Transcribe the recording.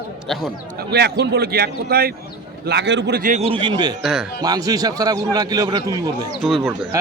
এখন? এখন বলে কি, এক কথায় লাখের উপরে যে গরু কিনবে, মাংস হিসাব ছাড়া গরু না কিনলে ওটা টুপি পড়বে। টুপি পড়বে।